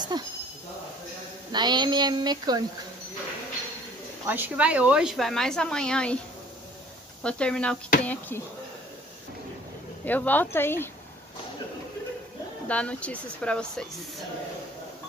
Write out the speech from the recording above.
Na MM Mecânica. Acho que vai hoje, vai mais amanhã aí. Vou terminar o que tem aqui. Eu volto aí dar notícias pra vocês.